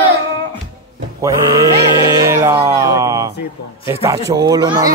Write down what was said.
¡Juela! Está chulo, no.